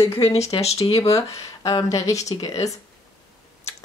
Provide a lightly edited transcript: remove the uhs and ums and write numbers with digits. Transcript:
Der König der Stäbe der Richtige ist.